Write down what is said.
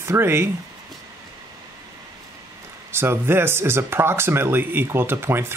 So this is approximately equal to 0.3.